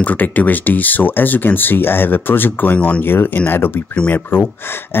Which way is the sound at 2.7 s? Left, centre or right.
Left.